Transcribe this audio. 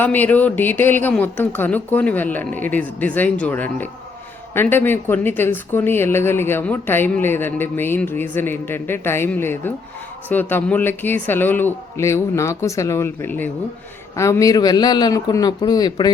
మీరు డీటెయిల్గా మొత్తం కనుక్కొని వెళ్ళండి. ఇది డిజైన్ చూడండి. అంటే మేము కొన్ని తెలుసుకొని వెళ్ళగలిగాము. టైం లేదండి, మెయిన్ రీజన్ ఏంటంటే టైం లేదు. సో తమ్ముళ్ళకి సెలవులు లేవు, నాకు సెలవులు లేవు. మీరు వెళ్ళాలనుకున్నప్పుడు ఎప్పుడైనా.